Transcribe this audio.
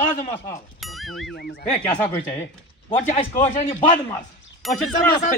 آز مسالہٕ۔ ہے، کیٛاہ سا گوٚو ژےٚ؟ ہے؟ گۄڈٕ چھِ اَسہِ کٲشرٮ۪ن یہِ بد مَزٕ۔ أسۍ چھِ ژٕنان۔